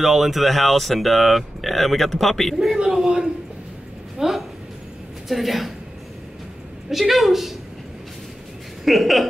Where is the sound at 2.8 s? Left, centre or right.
Centre.